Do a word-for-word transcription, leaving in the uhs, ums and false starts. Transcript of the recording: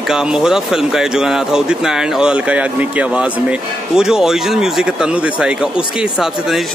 का मोहरा फिल्म का ये जो गाना था उदित नारायण और अलका याग्निक की आवाज़ में, वो जो ओरिजिनल म्यूजिक है तनु देसाई का, उसके हिसाब से तनिष।